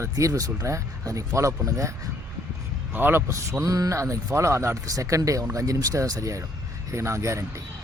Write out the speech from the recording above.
தீர்வு சொல்கிறேன், அதை நீங்கள் ஃபாலோ பண்ணுங்கள். ஃபாலோ சொன்ன அந்த ஃபாலோ அந்த அடுத்த செகண்டே உனக்கு 5 நிமிஷத்தில் சரியாயிடும். இதுக்கு நான் கேரண்டி.